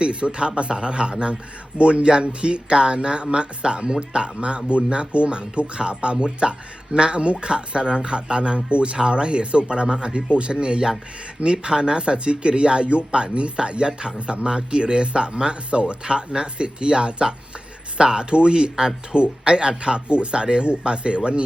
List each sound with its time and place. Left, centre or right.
0.0 s speech: right
15.3 s speech: right
15.7 s speech: right